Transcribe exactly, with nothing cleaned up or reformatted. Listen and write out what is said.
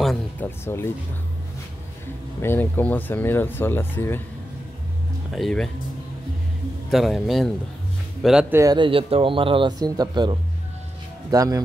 Aguanta el solito. Miren cómo se mira el sol así, ve. Ahí ve. Tremendo. Espérate, Are, yo te voy a amarrar la cinta, pero dame un